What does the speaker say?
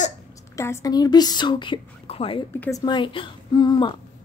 Guys, I need to be so quiet because my mom.